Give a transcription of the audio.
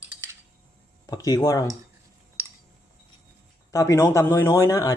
ผักชีฝรั่ง ถ้าพี่น้องทำน้อยๆนะอาจ